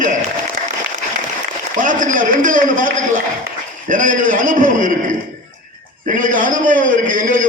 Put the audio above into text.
பாத்துக்கலாம், ரெண்டுல ஒண்ணு பாத்துக்கலாம். ஏன்னா எங்களுக்கு அனுபவம் இருக்கு, எங்களுக்கு அனுபவம் இருக்கு. எங்களுக்கு.